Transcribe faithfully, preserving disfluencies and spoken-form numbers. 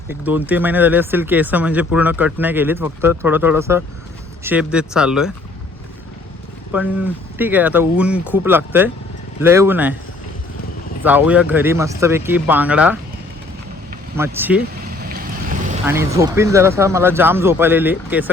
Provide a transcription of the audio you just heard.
एक दोन तीन महिने झाले असतील केस म्हणजे पूर्ण कट नाही केलीत, फक्त थोडं थोडंसं शेप देत चाललो आहे. पण ठीक आहे, आता ऊन खूप लागतंय, लय ऊन आहे. जाऊया घरी, मस्तपैकी बांगडा मच्छी आणि झोपीन जरासा. मला जाम झोप आलेली केस.